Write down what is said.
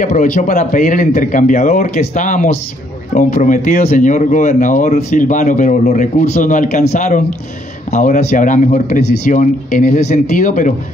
Aprovechó para pedir el intercambiador que estábamos comprometidos, señor gobernador Silvano, pero los recursos no alcanzaron. Ahora sí habrá mejor precisión en ese sentido, pero